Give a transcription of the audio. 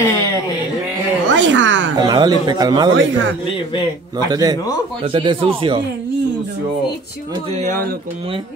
Oiga. Calmado, Lipe, calmado, Lipe. No te de sucio. Sucio. No te diablo como es.